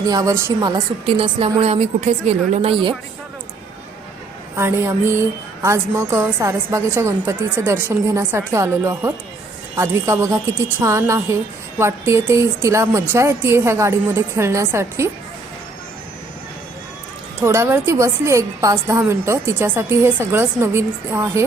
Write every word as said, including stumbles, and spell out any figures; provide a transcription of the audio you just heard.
यावर्षी मला सुट्टी नसल्यामुळे आम्ही कुठेच गेलेलो नाही आहे आणि आम्ही आज मग अ, सारसबागेच्या गणपतीचं दर्शन घेण्यासाठी आलेलो आहोत. आद्विका बघा किती छान आहे वाटते ते, तिला मज्जा येते ह्या गाडीमध्ये खेळण्यासाठी. थोडा वेळ ती बसली एक पाच दहा मिनटं. तिच्यासाठी हे सगळंच नवीन आहे.